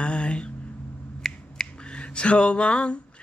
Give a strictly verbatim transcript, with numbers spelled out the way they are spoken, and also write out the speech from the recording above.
So long.